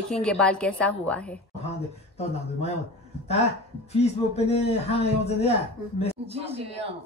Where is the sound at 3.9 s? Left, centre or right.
Left.